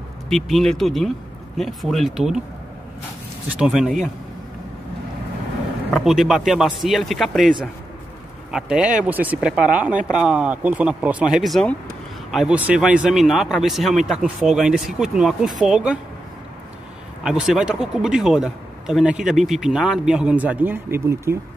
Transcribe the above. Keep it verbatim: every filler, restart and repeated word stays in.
Pepina ele todinho, né? Fura ele todo. Vocês estão vendo aí, ó. Pra poder bater a bacia, ela fica presa. Até você se preparar, né? Pra quando for na próxima revisão. Aí você vai examinar pra ver se realmente tá com folga ainda. Se continuar com folga, aí você vai trocar o cubo de roda. Tá vendo aqui? Tá bem pipinado, bem organizadinho, né? Bem bonitinho.